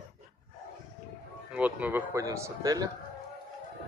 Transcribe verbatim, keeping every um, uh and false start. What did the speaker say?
Вот мы выходим с отеля.